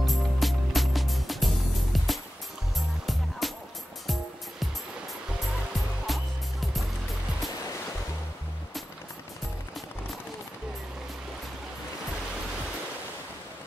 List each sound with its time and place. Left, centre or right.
0.0 s music: centre
6.0 s music: centre